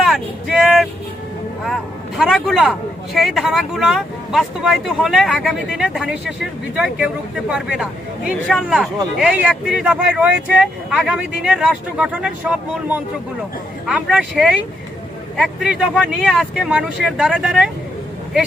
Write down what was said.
যে ধারাগুলা, সেই ধারাগুলা বাস্তবায়িত হলে আগামী দিনে ধানের শীষের বিজয় কেউ রুখতে পারবে না ইনশাল্লাহ। এই 31 দফায় রয়েছে আগামী দিনের রাষ্ট্র গঠনের সব মূল মন্ত্রগুলো। আমরা সেই 31 দফা নিয়ে আজকে মানুষের দ্বারে দ্বারে।